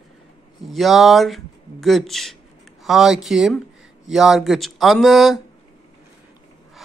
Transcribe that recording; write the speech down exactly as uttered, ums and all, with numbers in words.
Yargıç. Hakim, yargıç. Anı.